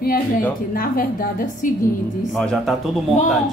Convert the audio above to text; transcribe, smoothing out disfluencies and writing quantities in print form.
Minha gente, na verdade é o seguinte. Ó, já tá tudo montadinho.